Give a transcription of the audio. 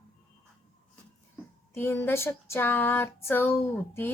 3 दशक 4 34.